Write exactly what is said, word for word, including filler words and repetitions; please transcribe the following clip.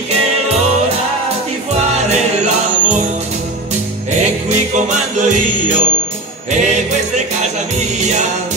Che è l'ora di fare l'amore, e qui comando io, e questa è casa mia.